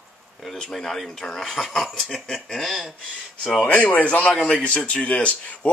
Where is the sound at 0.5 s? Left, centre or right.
Centre.